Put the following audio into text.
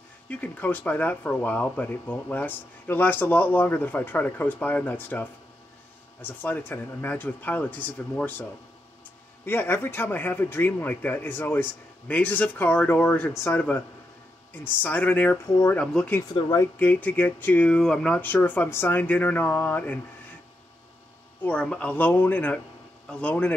You can coast by that for a while, but it won't last. It'll last a lot longer than if I try to coast by on that stuff. As a flight attendant, imagine with pilots, it's even more so. But yeah, every time I have a dream like that, it's always mazes of corridors inside of an airport. I'm looking for the right gate to get to. I'm not sure if I'm signed in or not, and or I'm alone in a